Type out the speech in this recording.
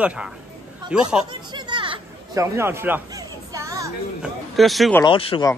特产，有好吃的，想不想吃啊？想。这个水果捞吃过吗？